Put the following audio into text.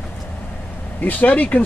He said he can